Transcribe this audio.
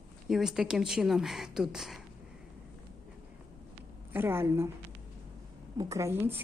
І ось таким чином тут реально українське.